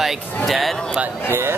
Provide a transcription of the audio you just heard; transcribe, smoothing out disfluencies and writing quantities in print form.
Like dead, but this.